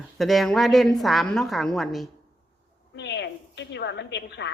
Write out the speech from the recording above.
แสดงว่าเด่น3เนาะค่ะงวดนี้ แม่นที่ว่ามันเด่น3